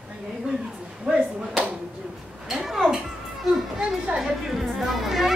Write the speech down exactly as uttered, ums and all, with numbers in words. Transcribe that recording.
And you're even eating. Where is the water you will drink? Eh? Oh, mm, let me try help you with that one.